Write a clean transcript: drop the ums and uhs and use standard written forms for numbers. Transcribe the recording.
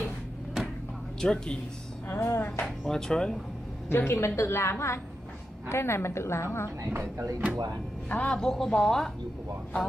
Jerkies. À. Wanna try? Jerky mình tự làm hả anh? Cái này mình tự làm hả? Cái này là Cali qua. À, vua khô bò. Vua khô bò.